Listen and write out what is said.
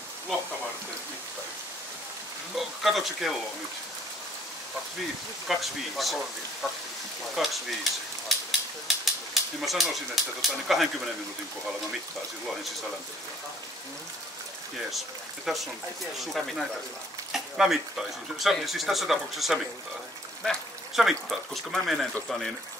Lohta varten mittari. Katsoitko se kello on nyt? 25. 25. 25. Niin mä sanoisin, että niin 20 minuutin kohdalla mä mittaisin lohen sisälämpötilan. Jees. Ja tässä on näitä. Mä mittaisin. Siis tässä tapauksessa sä mittaat. Sä mittaat, koska mä menen niin,